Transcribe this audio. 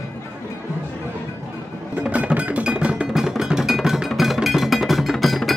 (no speech)